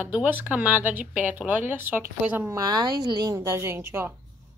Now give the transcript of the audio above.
Duas camadas de pétala. Olha só que coisa mais linda, gente, ó.